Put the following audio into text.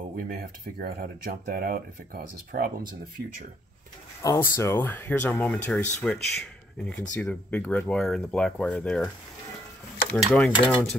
We may have to figure out how to jump that out if it causes problems in the future. Also, here's our momentary switch, and you can see the big red wire and the black wire there. They're going down to